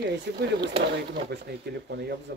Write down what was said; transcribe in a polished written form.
Не, если были бы старые кнопочные телефоны, я бы.